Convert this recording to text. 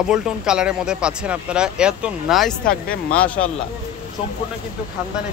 Double tone কালারের মধ্যে পাচ্ছেন আপনারা, এত নাইস থাকবে মাশাআল্লাহ। সম্পূর্ণ কিন্তু খানদানি।